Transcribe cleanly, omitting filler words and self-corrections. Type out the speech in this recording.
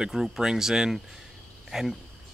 The group brings in, and